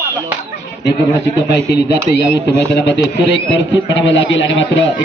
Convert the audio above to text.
एक कमाई केली जाते. यावेळी मैदानामध्ये सुरेख परिस्थिती म्हणावं लागेल आणि मात्र.